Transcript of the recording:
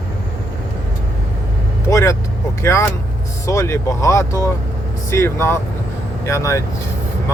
Поряд океан, солі багато, сіль я навіть.